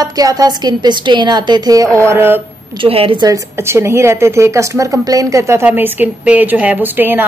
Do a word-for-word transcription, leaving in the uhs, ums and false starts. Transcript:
क्या था, स्किन पे स्टेन आते थे और जो है रिजल्ट्स अच्छे नहीं रहते थे। कस्टमर कंप्लेन करता था मेरी स्किन पे जो है वो स्टेन।